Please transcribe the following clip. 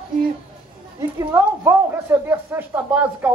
Aqui e que não vão receber cesta básica.